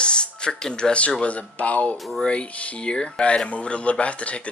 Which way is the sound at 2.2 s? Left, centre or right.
Left.